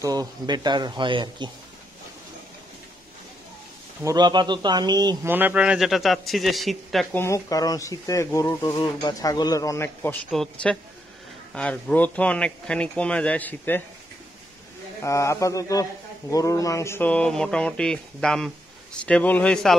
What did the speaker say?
তো বেটার হয় আর কি। গরু আপাতত আমি মনে প্রাণে যেটা চাচ্ছি যে শীতটা কমুক, কারণ শীতে গরু টরুর বা ছাগলের অনেক কষ্ট হচ্ছে, আর গ্রোথও অনেকখানি কমে যায় শীতে। আপাতত গরুর মাংস মোটামুটি দাম স্টেবল হয়েছে।